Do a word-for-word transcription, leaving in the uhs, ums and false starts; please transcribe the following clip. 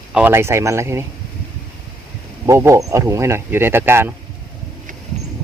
เอาอะไรใส่มันแล้วทีนี้ โบโบเอาถุงให้หน่อย อยู่ในตะกร้าเนาะ